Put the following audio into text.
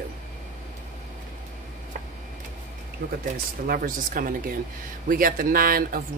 Look at this. The Lovers is coming again. We got the Nine of